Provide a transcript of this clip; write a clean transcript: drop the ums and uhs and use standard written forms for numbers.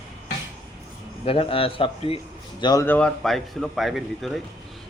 দেখেন সাপটি জল দেওয়ার পাইপ ছিল, পাইপের ভিতরে।